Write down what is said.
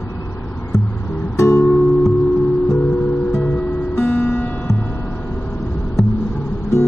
(no speech)